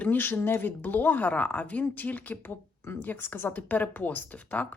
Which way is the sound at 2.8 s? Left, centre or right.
Left.